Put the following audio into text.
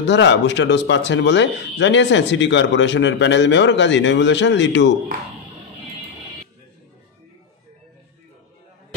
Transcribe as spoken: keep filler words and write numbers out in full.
যোদ্ধারা booster dose পাচ্ছেন বলে জানিয়েছেন সিটি কর্পোরেশনের প্যানেল মেয়র গাজী নইমুল হোসেন লিটু।